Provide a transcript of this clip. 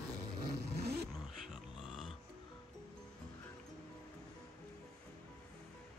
ما شاء الله.